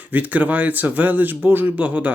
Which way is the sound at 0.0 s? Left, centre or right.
Right.